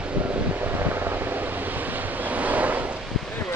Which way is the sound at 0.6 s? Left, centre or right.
Right.